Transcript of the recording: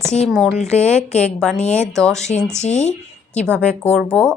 মোল্ডে cake বানিয়ে 10 ইঞ্চি কিভাবে করব।